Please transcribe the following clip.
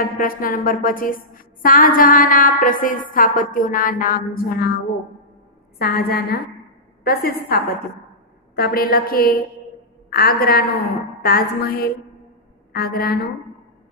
પ્રશ્ન નંબર 25, શાહજહાંના પ્રસિદ્ધ સ્થાપત્યોના નામ જણાવો. શાહજહાંના પ્રસિદ્ધ સ્થાપત્યો, તો આપણે લખીએ આગ્રાનો તાજમહેલ, આગ્રાનો.